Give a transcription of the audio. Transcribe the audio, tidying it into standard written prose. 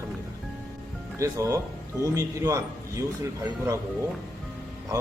합니다. 그래서 도움이 필요한 이웃을 발굴하고.